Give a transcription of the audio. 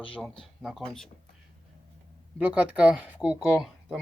Rozrząd na końcu. Blokadka w kółko. To